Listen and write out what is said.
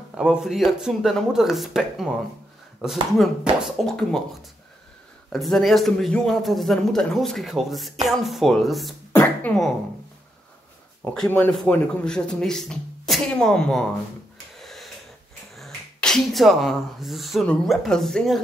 Aber für die Aktion mit deiner Mutter Respekt, Mann. Das hat Julian Boss auch gemacht. Als er seine erste Million hatte, hat er seine Mutter ein Haus gekauft. Das ist ehrenvoll. Respekt, Mann. Okay, meine Freunde, kommen wir schnell zum nächsten Thema, Mann. Kita. Das ist so eine Rapper-Sängerin.